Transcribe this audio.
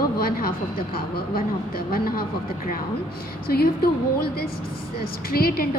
One half of the cover, one half of the crown. So you have to hold this straight end.